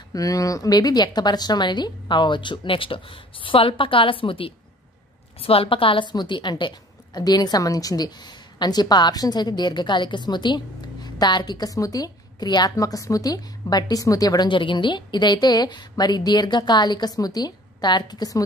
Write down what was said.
Maybe వ్యక్తపరచడం అనేది అవ్వచ్చు. Next స్వల్పకాల స్మృతి. స్వల్పకాల స్మృతి అంటే దేనికి సంబంధించింది అని చెప్పి ఆప్షన్స్ అయితే దీర్ఘకాలిక స్మృతి, తార్కిక స్మృతి, క్రియాత్మక స్మృతి, బట్టి స్మృతి ఇవ్వడం జరిగింది. ఇదైతే మరి దీర్ఘకాలిక స్మృతి, తార్కిక స్మృతి.